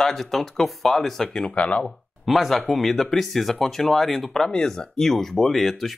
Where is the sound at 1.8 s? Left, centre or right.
Centre.